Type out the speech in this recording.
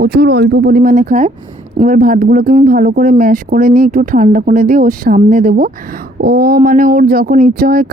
প্রচুর অল্প পরিমাণে খায়। এবার ভাতগুলোকে আমি ভালো করে ম্যাশ করে নিয়ে একটু ঠান্ডা করে দিয়ে ওর সামনে দেবো। ও মানে ওর যখন ইচ্ছা হয়।